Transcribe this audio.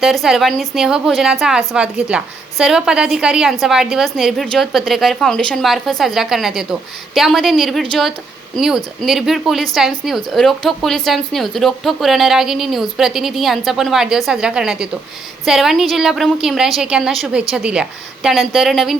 सर्वांनी स्नेहभोजनाचा आस्वाद घेतला. सर्व पदाधिकारी यांचा वाढदिवस निर्भीड ज्योत पत्रकार फाउंडेशन मार्फत साजरा करण्यात येतो. त्यामध्ये निर्भीड ज्योत news, Nirbhid police times news, रोखठोक police times news, रोखठोक रणरागिणी न्यूज प्रतिनिधी यांचा पण वाढदिवस साजरा करण्यात येतो. सर्वांनी जिल्हाप्रमुख इम्रान शेख यांना शुभेच्छा दिल्या. त्यानंतर नवीन.